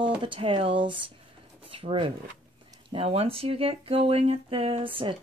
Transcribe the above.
The tails through. Now once you get going at this, it